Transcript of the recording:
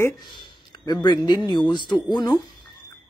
Mi bring di news to unu.